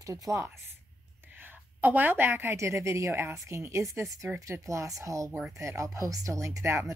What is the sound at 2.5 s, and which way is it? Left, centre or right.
A woman's voice, right.